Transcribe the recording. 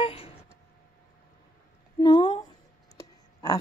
No?